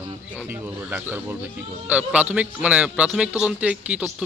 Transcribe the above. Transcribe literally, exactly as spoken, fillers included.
কি করবো, ডাক্তার বলবে কি করবে। আহ, প্রাথমিক মানে প্রাথমিক তদন্তে কি তথ্য?